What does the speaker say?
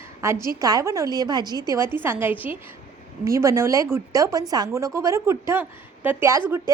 आजी काय बनवली आहे भाजी? तेव्हा ती सांगायची, मी बनवलं आहे घुट्टं, पण सांगू नको बरं कुठं. तर त्याच घुट्ट्या.